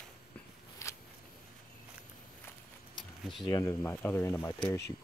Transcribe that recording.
This is the other end of my parachute.